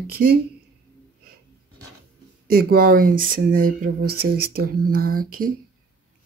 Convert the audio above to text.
Aqui, igual eu ensinei pra vocês terminar aqui.